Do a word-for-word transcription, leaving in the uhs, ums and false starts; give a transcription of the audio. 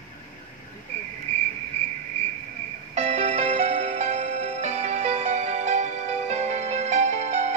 (no speech)